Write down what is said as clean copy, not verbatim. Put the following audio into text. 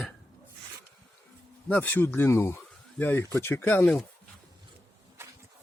На всю длину. Я їх почеканив.